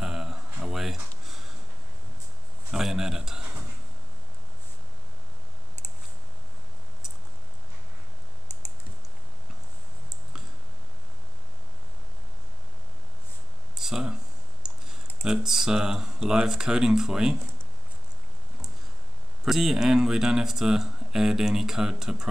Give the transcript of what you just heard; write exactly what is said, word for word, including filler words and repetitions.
Uh, away, away and at it. So that's uh, live coding for you. Pretty, and we don't have to add any code to